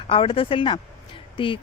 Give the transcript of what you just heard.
आवडत असेल ना ती.